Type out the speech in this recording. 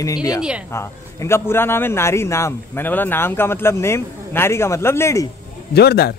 In India. हाँ, इनका पूरा नाम है नारी नाम। मैंने बोला नाम का मतलब नेम, नारी का मतलब लेडी। जोरदार।